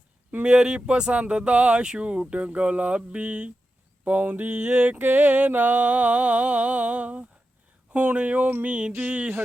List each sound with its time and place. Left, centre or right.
0.3 s speech: right
4.0 s a sound: right
7.9 s speech: right